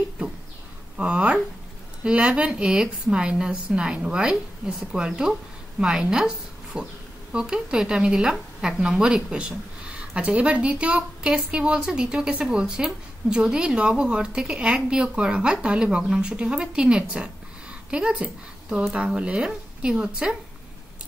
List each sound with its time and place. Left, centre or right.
0.9 s a woman's voice: centre